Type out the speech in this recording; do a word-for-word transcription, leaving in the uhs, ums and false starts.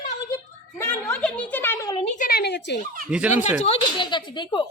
না, ওই যে না, ওই যে নিচে নামে গেল, নিচে নেমে গেছে। নিচে নামছে? ওই যে বেল গাছে দেখো।